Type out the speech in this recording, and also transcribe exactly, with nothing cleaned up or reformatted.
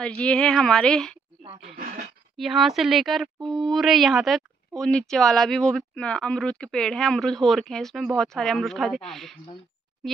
और ये है हमारे यहाँ से लेकर पूरे यहाँ तक, वो नीचे वाला भी, वो भी अमरूद के पेड़ हैं, अमरूद हो रखे हैं इसमें, बहुत सारे अमरूद खाते।